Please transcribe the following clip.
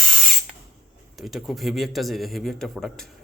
তো এটা খুব হেভি একটা প্রোডাক্ট।